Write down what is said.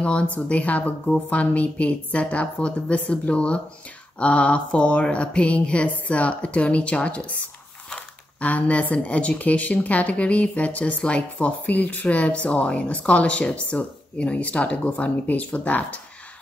On. So they have a GoFundMe page set up for the whistleblower for paying his attorney charges. And there's an education category, which is like for field trips or, you know, scholarships. So, you know, you start a GoFundMe page for that.